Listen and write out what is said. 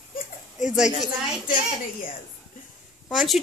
It's like, Definite yes. Why don't you